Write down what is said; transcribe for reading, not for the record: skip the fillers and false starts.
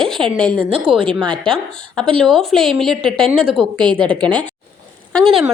എണ്ണയിൽ നിന്ന് കോരി മാറ്റാം. അപ്പോൾ ലോ ഫ്ലെയിമിൽ ഇട്ടിട്ട് തന്നെ അത് കുക്ക് ചെയ്തെടുക്കണേ. അങ്ങനെ നമ്മൾ